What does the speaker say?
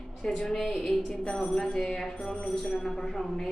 সেজন্য এই চিন্তা ভাবনা যে আসলে অন্য কিছু রান্না করা সম্ভব নেই।